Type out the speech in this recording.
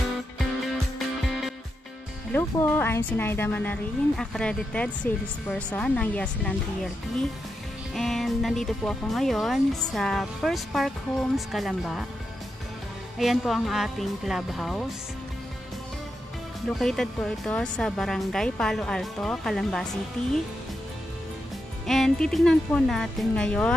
Hello po, I'm Sinaida Manarin, accredited salesperson ng Yesland Realty. And nandito po ako ngayon sa First Park Homes, Calamba. Ayan po ang ating clubhouse. Located po ito sa Barangay Palo Alto, Calamba City. And titignan po natin ngayon.